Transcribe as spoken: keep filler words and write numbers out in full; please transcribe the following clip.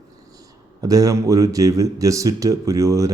അദ്ദേഹം ഒരു ജെസ്വിറ്റ് പുരോഹിതനായിരുന്നു.